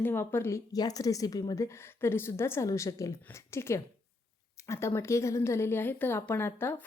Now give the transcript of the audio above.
वापरली याच रेसिपीमध्ये तरीसुद्धा चालू शकेल. ठीक आहे, आता मटकी घालून झालेली आहे, तर आपण आता.